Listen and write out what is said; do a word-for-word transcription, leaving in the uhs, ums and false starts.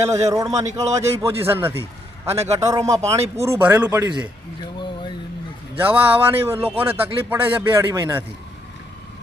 છે, રોડમાં નીકળવા જેવી પોઝિશન નથી અને ગટરોમાં પાણી પૂરું ભરેલું પડ્યું છે. જવા આવવાની લોકોને તકલીફ પડે છે બે અઢી મહિનાથી.